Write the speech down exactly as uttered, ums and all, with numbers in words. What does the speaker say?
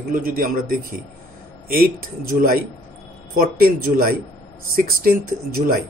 এগুলো যদি আমরা দেখি, eighth July, fourteenth July, sixteenth July.